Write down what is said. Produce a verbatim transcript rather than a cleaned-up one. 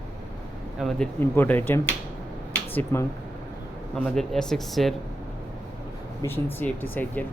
আমাদের import item chipmunk, আমাদের এসএক্সের বিশ ইঞ্চি একটি সাইকেল।